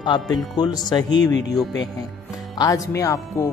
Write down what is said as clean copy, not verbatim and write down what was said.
आप बिल्कुल सही वीडियो पे हैं। आज मैं आपको